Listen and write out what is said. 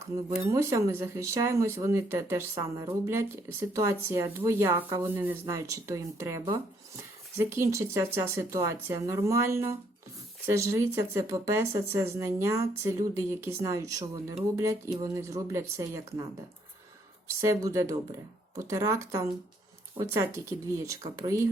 Ми боїмося, ми захищаємось, вони те ж саме роблять. Ситуація двояка, вони не знають, чи то їм треба. Закінчиться ця ситуація нормально. Це жриця, це папеса, це знання, це люди, які знають, що вони роблять, і вони зроблять все як треба. Все буде добре. По терактам, оця тільки двієчка проігрує.